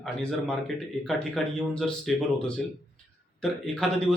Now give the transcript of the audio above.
आणि जर मार्केट एका ठिकाणी येऊन जर स्टेबल होत असेल तर एखादा दिवस.